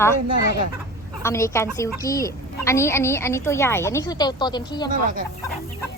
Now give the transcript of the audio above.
น่ารักอ่ะ American Silkie อันนี้ตัวใหญ่ อันนี้คือโตเต็มที่ยังคะ น่ารักอ่ะ